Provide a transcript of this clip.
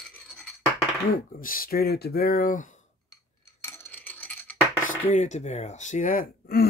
Oh, comes straight out the barrel. Straight out the barrel. See that?